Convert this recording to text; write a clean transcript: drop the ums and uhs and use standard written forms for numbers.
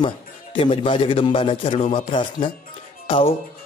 તેમજ મા જગદંબાના ચરણોમાં પ્રાર્થના. આવો.